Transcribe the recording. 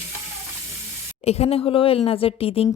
এখানে হলো এলনাজের টিদিং।